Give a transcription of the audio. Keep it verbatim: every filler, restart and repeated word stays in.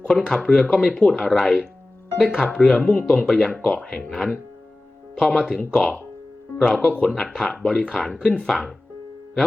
คนขับเรือก็ไม่พูดอะไร ได้ขับเรือมุ่งตรงไปยังเกาะแห่งนั้น พอมาถึงเกาะ เราก็ขนอัฐบริขารขึ้นฝั่ง แล้ว